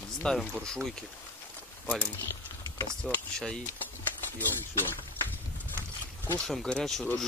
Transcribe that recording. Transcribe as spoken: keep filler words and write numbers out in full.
Ставим буржуйки, палим костер, чаи пьем. Все. Кушаем горячую.